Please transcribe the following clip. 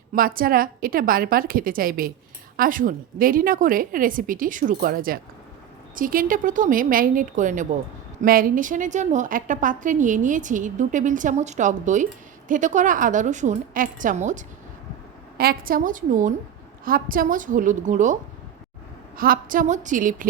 বাচ্চারা এটা বারবার খেতে চাইবে। আসুন দেরি না করে রেসিপিটি শুরু করা যাক। চিকেনটা প্রথমে ম্যারিনেট করে নেব। ম্যারিনেশনের জন্য একটা পাত্রে নিয়ে নিয়েছি 2 টেবিল চামচ টক দই, থেতো করা আদা রসুন 1 চামচ, 1 চামচ নুন, হাফ চামচ হলুদ গুঁড়ো, হাফ চামচ চিলি।